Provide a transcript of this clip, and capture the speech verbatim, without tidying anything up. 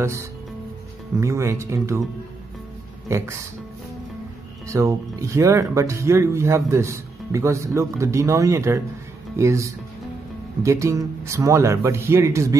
Plus mu h into x. So here, but here we have this, because look, the denominator is getting smaller, but here it is big.